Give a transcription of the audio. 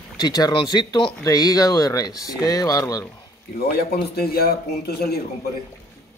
Chicharroncito de hígado de res. Sí. Qué bárbaro. Y luego ya cuando estés ya a punto de salir, compadre.